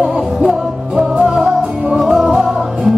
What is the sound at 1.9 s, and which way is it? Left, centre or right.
Music, centre.